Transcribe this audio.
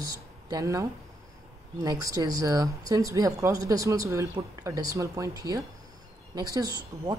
10 now. Next is, since we have crossed the decimal, so we will put a decimal point here. Next is what